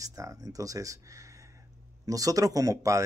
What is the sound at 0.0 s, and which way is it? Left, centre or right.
Speech, right.